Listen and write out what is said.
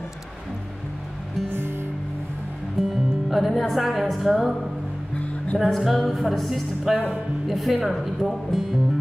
Og den her sang, jeg har skrevet, den er skrevet ud fra det sidste brev, jeg finder i bunken.